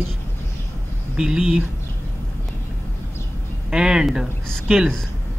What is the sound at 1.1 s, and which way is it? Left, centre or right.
Speech, centre.